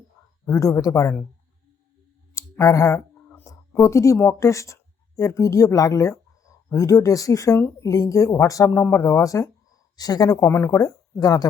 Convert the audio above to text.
Video পেতে পারেন। আর হ্যাঁ, প্রতিটি মক টেস্ট এর পিডিএফ লাগলে ভিডিও ডেসক্রিপশন লিঙ্কে হোয়াটসঅ্যাপ নাম্বার দেওয়া আছে, সেখানে কমেন্ট করে জানাতে।